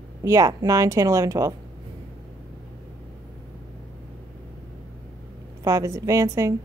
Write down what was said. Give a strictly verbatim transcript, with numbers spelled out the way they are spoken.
Yeah, nine, ten, eleven, twelve. Five is advancing.